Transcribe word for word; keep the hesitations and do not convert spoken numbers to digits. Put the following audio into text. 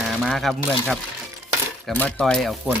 มาครับเพื่อนครับ ก็มาต่อยเอาก้น